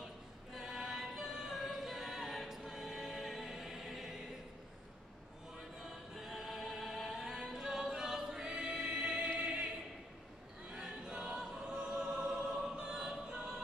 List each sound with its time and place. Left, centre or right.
0.6 s music: centre
5.6 s music: centre
9.4 s choir: right
10.7 s choir: centre